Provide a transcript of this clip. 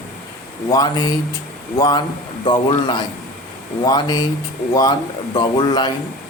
18199, 18199।